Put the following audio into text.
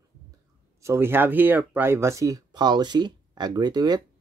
So we have here privacy policy, agree to it.